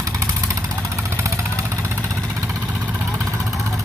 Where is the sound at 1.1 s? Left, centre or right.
Right.